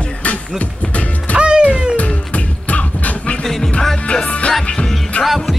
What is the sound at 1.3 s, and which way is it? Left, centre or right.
Music, right.